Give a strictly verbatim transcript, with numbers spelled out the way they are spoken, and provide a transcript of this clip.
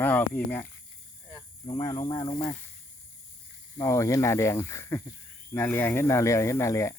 มาเอาพี่แม่ ลงมาลงมาลงมา มาเอาเห็นหน้าแดง หน้าเลียเห็นหน้าเลียเห็นหน้าเลีย